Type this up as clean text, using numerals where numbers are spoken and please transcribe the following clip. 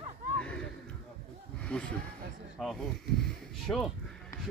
Кус ю? Хьа, хӀу. Шо.